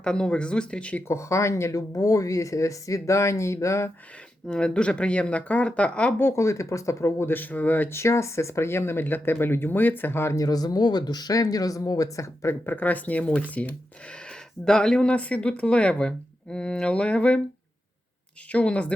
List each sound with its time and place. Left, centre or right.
0.0 s speech: centre
1.0 s speech: left
4.4 s speech: centre
6.1 s speech: left
7.9 s speech: left
10.3 s speech: left
12.6 s speech: left
18.5 s speech: centre